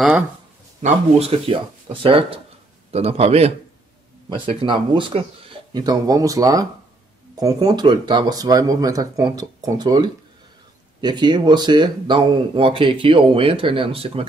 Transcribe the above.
Na busca aqui, ó, tá certo? Tá dando pra ver? Vai ser aqui na busca. Então vamos lá com o controle, tá? Você vai movimentar com o controle. E aqui você dá um OK aqui, ou um Enter, né? Não sei como é que